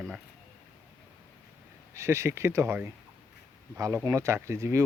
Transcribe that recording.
না। সে শিক্ষিত হয়, ভালো কোনো চাকরিজীবীও।